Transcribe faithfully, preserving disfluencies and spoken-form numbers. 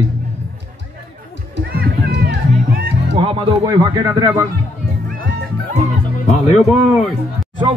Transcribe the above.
Curral mandou o boi, vaqueiro André. Valeu, boi. Só.